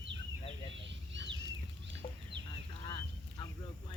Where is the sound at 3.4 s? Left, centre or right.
Centre.